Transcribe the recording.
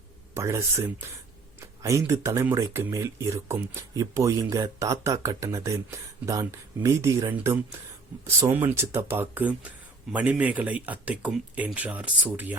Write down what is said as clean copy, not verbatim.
பழசு. 5 தலைமுறைக்கு மேல் இருக்கும். இப்போ இங்க தாத்தா கட்டினது தான். மீதி ரெண்டும் சோமன் சித்தப்பாக்கு மணிமேகலை அத்தைக்கும் என்றார் சூர்யா.